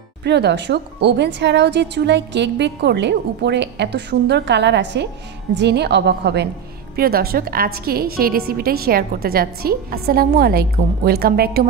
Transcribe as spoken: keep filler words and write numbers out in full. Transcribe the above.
প্রিয় দর্শক, ওভেন ছাড়াও যে চুলায় কেক বেক করলে উপরে এত সুন্দর কালার আসে জেনে অবাক হবেন। প্রিয় দর্শক, আজকে সেই রেসিপিটাই শেয়ার করতে যাচ্ছি। আসসালামু আলাইকুম, welcome back to.